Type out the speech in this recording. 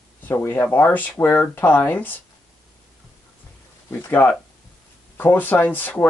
So we have r squared times, we've got cosine squared.